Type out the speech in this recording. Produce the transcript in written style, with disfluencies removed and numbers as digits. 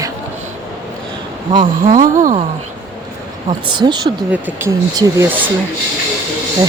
Ага. А це що, диви, таке інтересне?